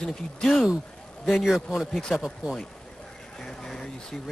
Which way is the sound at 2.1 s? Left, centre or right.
Centre.